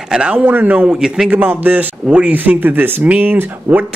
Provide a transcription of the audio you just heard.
And I want to know what you think about this. What do you think that this means? What